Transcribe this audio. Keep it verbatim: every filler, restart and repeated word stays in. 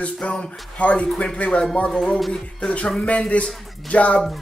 This film, Harley Quinn, played by Margot Robbie, does a tremendous job.